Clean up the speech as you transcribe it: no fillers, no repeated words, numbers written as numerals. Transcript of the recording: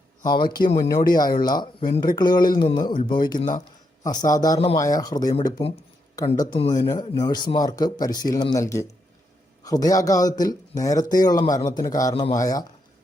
അവയ്ക്ക് മുന്നോടിയായുള്ള വെൻട്രിക്കിളുകളിൽ നിന്ന് ഉത്ഭവിക്കുന്ന അസാധാരണമായ ഹൃദയമിടിപ്പും കണ്ടെത്തുന്നതിന് നഴ്സുമാർക്ക് പരിശീലനം നൽകി. ഹൃദയാഘാതത്തിൽ നേരത്തെയുള്ള മരണത്തിന് കാരണമായ.